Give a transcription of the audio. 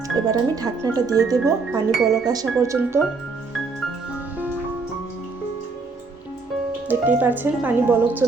এবার আমি ঢাকনাটা দিয়ে দেব পানি বলক আসা পর্যন্ত। দেখতেই পাচ্ছেন পানি বলক চলে।